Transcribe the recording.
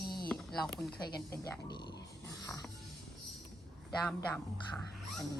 ที่เราคุ้นเคยกันเป็นอย่างดีนะคะ ด้ามดำค่ะอันนี้